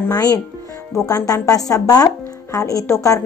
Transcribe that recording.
Main. Bukan tanpa sebab, hal itu karena